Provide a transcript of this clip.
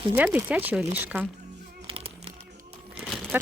Для дитячого ліжка.